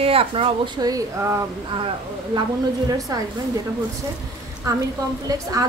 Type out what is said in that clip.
আপনারা অবশ্যই লাবণ্য জুয়েলার্সে আসবেন, যেটা হচ্ছে আমির কমপ্লেক্স।